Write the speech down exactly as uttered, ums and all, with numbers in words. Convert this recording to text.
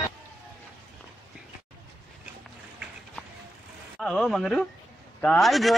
हो मंगरू, काय जो।